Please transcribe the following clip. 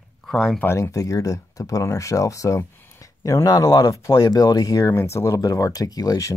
crime-fighting figure to put on our shelf. So, you know, not a lot of playability here. I mean, it's a little bit of articulation.